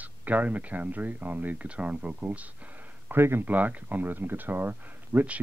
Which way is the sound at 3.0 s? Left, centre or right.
Right.